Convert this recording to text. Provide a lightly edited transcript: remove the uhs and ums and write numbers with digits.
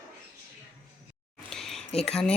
এখানে।